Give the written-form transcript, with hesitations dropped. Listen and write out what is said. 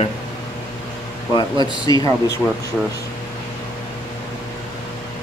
But let's see how this works first.